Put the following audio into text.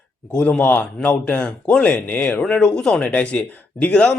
ဂိုးသမားနောက်တန်းကွင်းလယ်နဲ့ရိုနယ်ဒိုဦးဆောင်တဲ့တိုက်စစ်ဒီကစား။